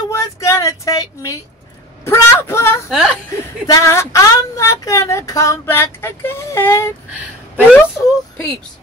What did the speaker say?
Was gonna take me proper that I'm not gonna come back again. Peeps, peeps.